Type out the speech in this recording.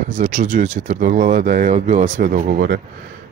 Začuđujuće tvrdoglava da je odbila sve dogovore.